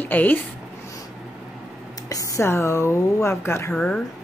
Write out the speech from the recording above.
8th. So I've got her.